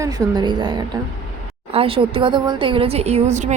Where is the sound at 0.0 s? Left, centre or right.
Centre.